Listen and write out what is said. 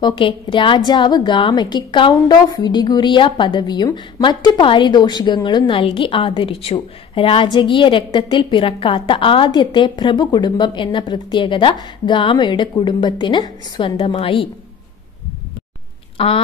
Okay, രാജാവ് ഗാമയ്ക്ക് count of വിഡിഗുറിയ പദവിയും മറ്റ് പാരിതോഷികങ്ങളും നൽകി ആദരിച്ചു. രാജകീയ രക്തത്തിൽ പിറക്കാത്ത ആദ്യത്തെ പ്രഭു കുടുംബം എന്ന പ്രത്യേകത ഗാമയുടെ കുടുംബത്തിന് സ്വന്തമായി.